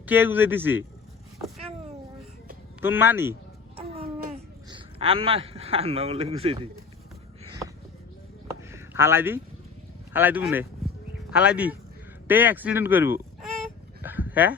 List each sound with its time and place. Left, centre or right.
0.0 s speech: centre
2.8 s speech: centre
3.8 s a sound: right
4.7 s speech: right
8.7 s a sound: centre
10.1 s speech: centre
14.0 s dog: centre